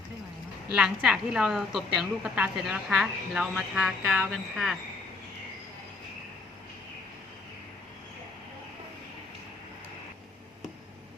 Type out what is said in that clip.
หลังจากที่เราตกแต่งลูกกระตาเสร็จแล้วนะคะ เรามาทากาวกันค่ะ